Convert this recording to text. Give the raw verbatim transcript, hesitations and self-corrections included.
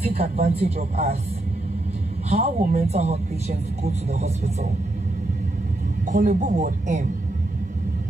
Take advantage of us. How will mental health patients go to the hospital? Korle Bu Ward M.